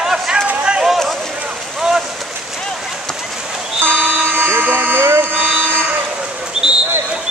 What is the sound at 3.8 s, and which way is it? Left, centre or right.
Vehicle, right.